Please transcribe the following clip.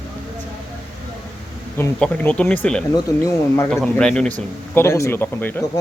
তখন কি নতুন নিছিলেন? নতুন, নিউ মার্কেট। তখন ব্র্যান্ড নিউ নিছিলেন। কত পড়ছিল তখন ভাই এটা? তখন?